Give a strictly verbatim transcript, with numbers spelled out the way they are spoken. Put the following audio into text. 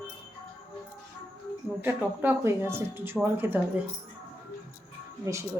মুখটা টকটক হয়ে গেছে, একটু জল খেতে হবে বেশি করে।